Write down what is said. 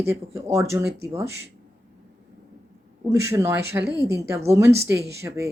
এদের পক্ষে অর্জনের দিবস। 1909 সালে এই দিনটা ওমেন্স ডে হিসাবে।